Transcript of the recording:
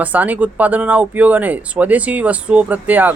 સ્થાનિક ઉત્પાદનોના ઉપયોગ અને સ્વદેશી વસ્તુઓ પ્રત્યે.